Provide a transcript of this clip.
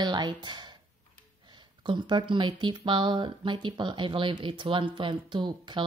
Light compared to my Tefal. My Tefal, I believe it's 1.2.